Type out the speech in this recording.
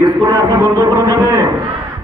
স্কুলে আসা বন্ধ করা যাবে?